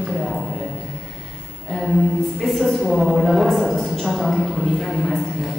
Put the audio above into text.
Le opere. Spesso il suo lavoro è stato associato anche con i grandi maestri della